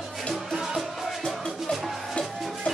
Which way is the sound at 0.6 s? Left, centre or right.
Centre.